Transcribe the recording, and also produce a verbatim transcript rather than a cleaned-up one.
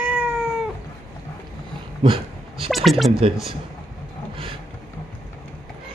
뭐 식탁에 앉아있어.